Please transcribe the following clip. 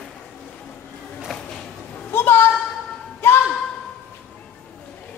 Bubar! Jalan!